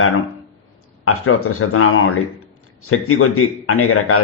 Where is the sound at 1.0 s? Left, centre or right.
Left.